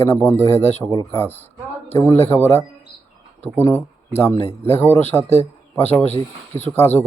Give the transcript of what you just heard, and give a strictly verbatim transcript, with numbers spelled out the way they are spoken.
কেনা বন্ধ হয়ে যায় সকল কাজ। তেমন লেখাপড়া তো কোনো দাম নেই। লেখাপড়ার সাথে পাশাপাশি কিছু কাজও।